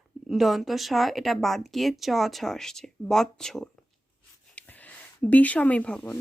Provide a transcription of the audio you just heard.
দন্ত স এটা বাদ গিয়ে চ ছ আসছে, বৎসর। বিষমীভবন।